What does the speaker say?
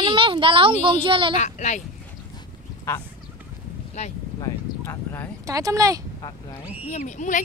แม่ดาราฮ่องกงเชื่อเลยเลย อะไร อะไร อะไร อะไร จ่ายทำไร อะไร เนี่ยมึงเล่น